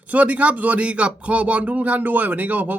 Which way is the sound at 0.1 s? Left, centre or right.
Right.